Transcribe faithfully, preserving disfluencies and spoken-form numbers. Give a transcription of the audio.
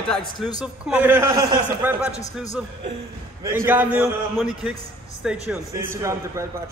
That exclusive, come on, exclusive, Bread Batch exclusive. Make sure to follow. Ngannou, Money Kicks, stay tuned. Instagram, Stay tuned. The Bread Batch.